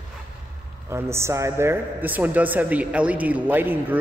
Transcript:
On the side there. This one does have the LED lighting group.